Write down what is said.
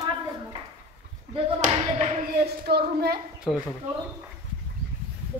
देखो भाई, ये देखो, ये स्टोर रूम है। चलो चलो।